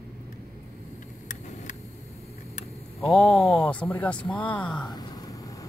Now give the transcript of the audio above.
Oh, somebody got smart.